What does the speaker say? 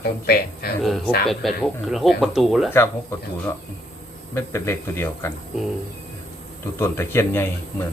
68 ครับ เออ 6886 คือหกประตูแล้ว ครับ หกประตูเนาะ มันเป็นเลขตัวเดียวกัน อยู่ต้นตะเคียนใหญ่เมื่อ